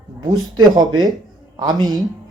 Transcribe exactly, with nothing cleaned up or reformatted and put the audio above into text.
বুঝতে হবে আমি